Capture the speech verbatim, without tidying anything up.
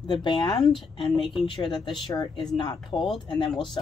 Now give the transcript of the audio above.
the band and making sure that the shirt is not pulled, and then we'll sew.